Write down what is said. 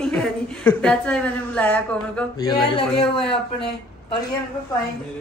That's why मैंने बुलाया कोमल को। ये लगे हुए हैं अपने और ये हमको।